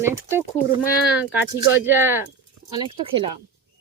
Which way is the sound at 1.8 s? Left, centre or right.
Centre.